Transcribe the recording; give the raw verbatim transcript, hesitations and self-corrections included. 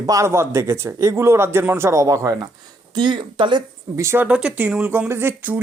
বারবার দেখেছে, এগুলো রাজ্যের মানুষ আর অবাক হয় না। তাহলে বিষয়টা হচ্ছে তৃণমূল কংগ্রেস যে চুরি।